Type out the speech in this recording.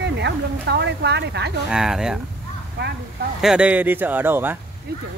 Cái nẻo đường to đây qua đây phải rồi. À thế ạ. Qua đường to. Thế ở đây đi chợ ở đâu hả bác? Đi chợ.